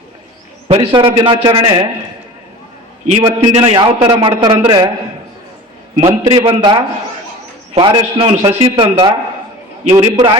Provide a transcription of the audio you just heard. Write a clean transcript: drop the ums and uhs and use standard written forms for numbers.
ಪರಿಸರ ದಿನಾಚರಣೆ ಇವತ್ತಿನ ದಿನ ಯಾವ ಥರ ಮಾಡ್ತಾರಂದ್ರೆ, ಮಂತ್ರಿ ಬಂದ, ಫಾರೆಸ್ಟ್ನವನು ಸಸಿ ತಂದ, ಇವರಿಬ್ಬರು.